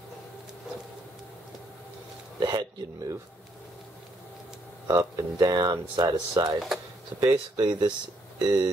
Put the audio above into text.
The head can move up and down, side to side. So basically this is